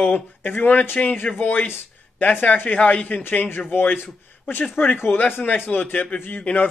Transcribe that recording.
If you want to change your voice, that's actually how you can change your voice, which is pretty cool. That's a nice little tip. If you